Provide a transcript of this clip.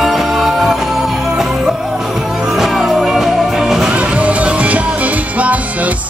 Ich weiß, dass.